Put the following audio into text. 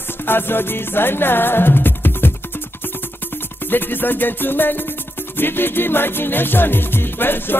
As your designer. Ladies and gentlemen, vivid imagination is the best.